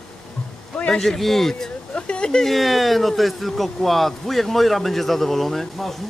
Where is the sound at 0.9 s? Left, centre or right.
Centre.